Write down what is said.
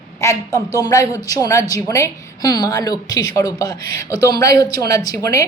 একদম তোমরাই হচ্ছে ওনার জীবনে মা লক্ষ্মী স্বরূপা, তোমরাই হচ্ছে ওনার জীবনে।